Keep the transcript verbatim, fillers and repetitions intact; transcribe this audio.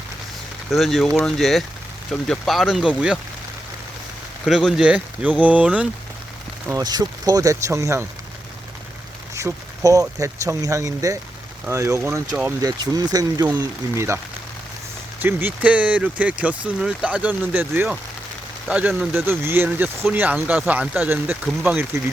그래서 이제 요거는 이제 좀 이제 빠른 거고요. 그리고 이제 요거는 어, 슈퍼 대청향, 슈퍼 대청향인데 어, 요거는 좀 이제 중생종입니다. 지금 밑에 이렇게 곁순을 따졌는데도요. 따졌는데도 위에는 이제 손이 안 가서 안 따졌는데 금방 이렇게 밀.